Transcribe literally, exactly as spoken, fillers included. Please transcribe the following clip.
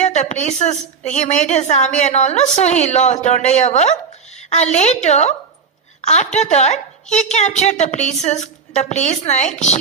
The places he made his army and all, no? So he lost Dondaiya work. And later, after that, he captured the places, the place like.